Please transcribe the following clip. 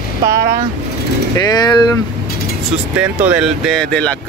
Para el sustento de la